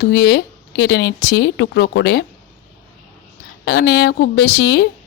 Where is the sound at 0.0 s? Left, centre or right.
Left.